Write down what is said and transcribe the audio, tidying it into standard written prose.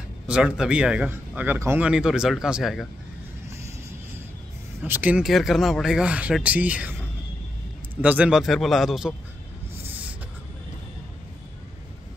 Result तभी आएगा, अगर खाऊंगा नहीं तो रिजल्ट कहाँ से आएगा। अब स्किन केयर करना पड़ेगा। Let's see, 10 दिन बाद फिर बुलाया दोस्तों।